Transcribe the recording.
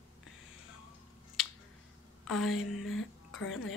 I'm currently